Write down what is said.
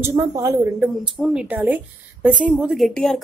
கொஞ்சமாக பால் ஒரு 2-3 ஸ்பூன் விட்டாலே பிசையும் போது கெட்டியாக இருக்க.